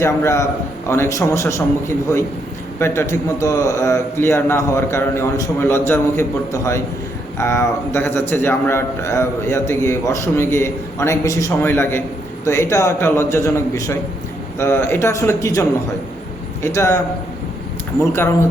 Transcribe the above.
আমরা অনেক সমস্যার সম্মুখীন হই। পেটটা ঠিকমতো ক্লিয়ার না হওয়ার কারণে অনেক সময় লজ্জার মুখে পড়তে হয়। দেখা যাচ্ছে যে আমরা ইয়াতে গিয়ে ওয়াশরুমে গিয়ে অনেক বেশি সময় লাগে। তো এটা একটা লজ্জাজনক বিষয়। তো এটা আসলে কী জন্য হয়? এটা মূল কারণ।